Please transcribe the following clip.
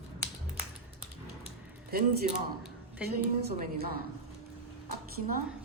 덴지나 체인소맨이나 아키나.